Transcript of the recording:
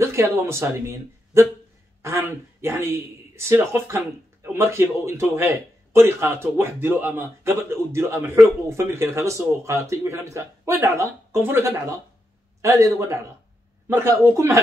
Dadkeeda waa musaalimiin, dad aan yani sida qofkan markiiba uu intuu qori qaato wax dilo ama gabadha uu dilo ama xoog uu familkeeda kaga soo qaatay wixii lamidka. Way dhacdaa, koonfuray ka dhacdaa, aadeeda uga dhacdaa. Marka wuu ku.